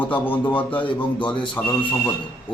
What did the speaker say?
মমতা বন্দ্যোপাধ্যায় এবং দলের সাধারণ সম্পাদক।